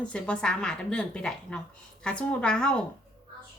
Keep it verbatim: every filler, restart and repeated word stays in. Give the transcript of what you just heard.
สิบ่สามารถดำเนินไปได้เนาะค่ะสมมุติว่าเฮา